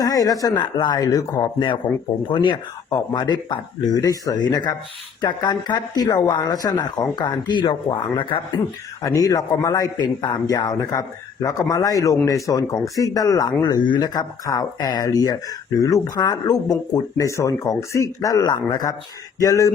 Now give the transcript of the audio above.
ให้ลักษณะลายหรือขอบแนวของผมเขาเนี่ยออกมาได้ปัดหรือได้เสยนะครับ จากการ cut ที่เราวางลักษณะของการที่เราขวางนะครับ อันนี้เราก็มาไล่เป็นตามยาวนะครับ แล้วก็มาไล่ลงในโซนของซีกด้านหลังหรือนะครับ crown area หรือรูป heart รูปมงกุฎในโซนของซีกด้านหลังนะครับ อย่าลืม